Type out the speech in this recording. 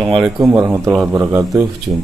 Assalamualaikum warahmatullahi wabarakatuh.